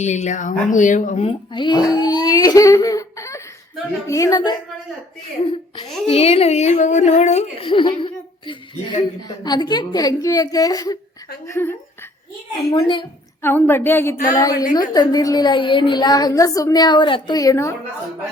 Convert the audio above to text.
ಇಲ್ಲ, ಅವನು ಏನದು? ಏನು ಏನು ಬಾಬು ನೋಡು. ಅದಕ್ಕೆ thank you. ಯಾಕೆ? ಮೊನ್ನೆ ಅವನ್ ಬರ್ಡೇ ಆಗಿತ್ಲಲ್ಲ, ಏನೂ ತಂದಿರ್ಲಿಲ್ಲ, ಏನಿಲ್ಲ. ಹಂಗ ಸುಮ್ಮನೆ ಅವ್ರ ಹತ್ತು ಏನೋ.